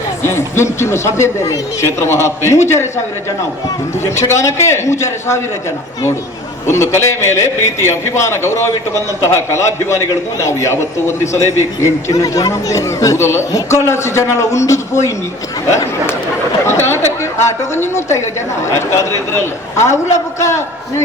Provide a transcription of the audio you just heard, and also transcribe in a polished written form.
ಎಂಚಿನ ಸಭೆ ಬೇರೆ. ಕ್ಷೇತ್ರ ಮಹಾತ್ಮೆ. 3,500 ಜನ ಅವು. ಒಂದು ಯಕ್ಷಗಾನಕ್ಕೆ 3,500 ಜನ. ನೋಡು, ಒಂದು ಕಲೆಯ ಮೇಲೆ ಪ್ರೀತಿ, ಅಭಿಮಾನ, ಗೌರವವಿಟ್ಟು ಬಂದಂತಹ ಕಲಾಭಿಮಾನಿಗಳನ್ನು ನಾವು ಯಾವತ್ತೂ ವಂದಿಸಲೇಬೇಕು. ಎಂಚಿನ ಜನ ಬೇರೆ. ಹೌದಲ್ಲ? ಮುಕ್ಕಲಸಿ ಜನಲ ಉಂಡುದು ಪೋಯಿನಿ. ಹ? ಮತ್ತೆ ಆಟಕ್ಕೆ? ಆಟೋಗ 250 ಜನ. ಅಷ್ಟಾದ್ರೆ ಇದ್ರಲ್ಲ. ಆ ಉಲ ಬುಕ್ಕ.